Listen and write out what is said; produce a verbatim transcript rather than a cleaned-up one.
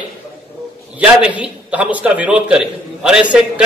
या नहीं तो हम उसका विरोध करें। और ऐसे।